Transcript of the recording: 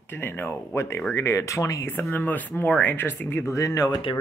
didn't know what they were going to do at 20. Some of the most more interesting people didn't know what they were